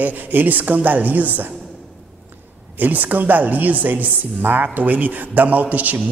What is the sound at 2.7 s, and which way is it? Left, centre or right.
A man's voice, right.